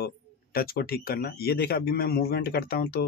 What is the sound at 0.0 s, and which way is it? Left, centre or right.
Speech, left.